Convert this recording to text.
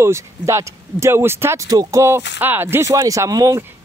That they will start to call, ah, this one is among.